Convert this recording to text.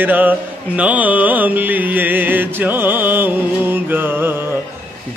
तेरा नाम लिए जाऊंगा।